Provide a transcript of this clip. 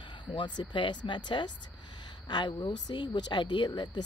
Once it passed my test, I will see, which I did let the